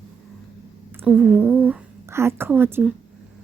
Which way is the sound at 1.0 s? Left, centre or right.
Centre.